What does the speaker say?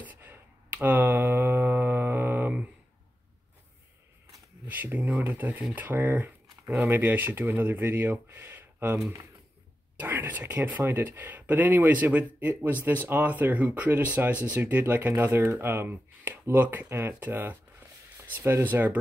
It should be noted that the entire... maybe I should do another video. Darn it, I can't find it. But anyways, it was this author who criticizes, who did like another look at Svetozar.